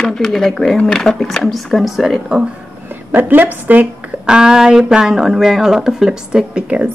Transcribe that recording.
Don't really like wearing makeup because I'm just gonna sweat it off. But lipstick, I plan on wearing a lot of lipstick because